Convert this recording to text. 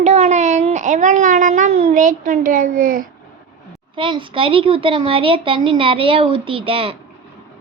எவ்வளோ நேரம் தான் வெயிட் பண்ணுறது? ஃப்ரெண்ட்ஸ், கறிக்கு ஊற்றுற மாதிரியே தண்ணி நிறையா ஊற்றிட்டேன்.